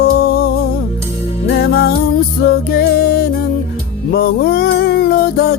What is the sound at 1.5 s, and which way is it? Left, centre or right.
Music, left.